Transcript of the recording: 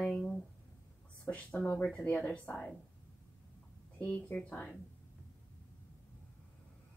Swish them over to the other side. Take your time.